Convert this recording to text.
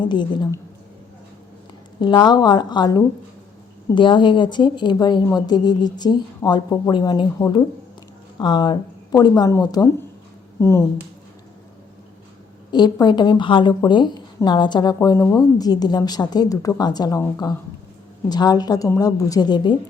দিয়ে দিলাম। লাউ আর আলু দেওয়া হয়ে গেছে। এবার এর মধ্যে দিয়ে দিচ্ছি অল্প পরিমাণে হলুদ আর পরিমাণ মতন নুন। এরপর এটা আমি ভালো করে নাড়াচাড়া করে নেবো। দিয়ে দিলাম সাথে দুটো কাঁচা লঙ্কা। ঝালটা তোমরা বুঝে দেবে।